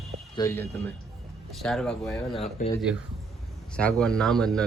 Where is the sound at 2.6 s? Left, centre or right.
Left.